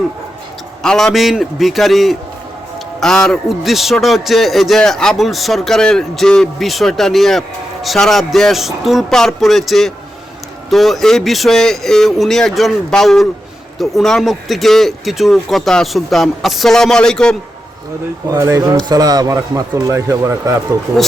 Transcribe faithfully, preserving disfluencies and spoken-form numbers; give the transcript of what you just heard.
আলামিন ভিখারি। আর উদ্দেশ্যটা হচ্ছে এই যে আবুল সরকারের যে বিষয়টা নিয়ে সারা দেশ তুলপাড় পড়েছে, তো এই বিষয়ে উনি একজন বাউল, তো উনার মুখ থেকে কিছু কথা শুনতাম। আসসালামু আলাইকুম। ওয়ালাইকুম সালাম রহমতুল্লাহ বারাকাতুহু।